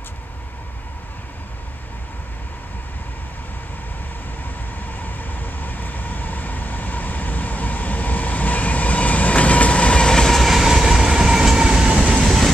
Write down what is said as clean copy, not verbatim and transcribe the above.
(no speech)